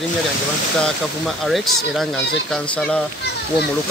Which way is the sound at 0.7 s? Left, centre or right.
Centre.